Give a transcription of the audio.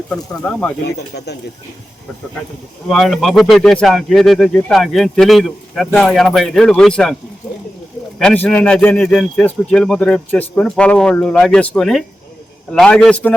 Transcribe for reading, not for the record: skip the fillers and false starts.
కనుక్కున్నదా మాకు తెలియదు. వాళ్ళు మబ్బు పెట్టేసి ఆమెకి ఏదైతే చెప్తే ఆమెకి ఏం తెలియదు. పెద్ద 85 ఏళ్ళు వయసు ఆమెకి. పెన్షన్ అని అదేని ఇదేని చేసుకుని చేలుముద్ర చేసుకుని పొలం వాళ్ళు లాగేసుకుని.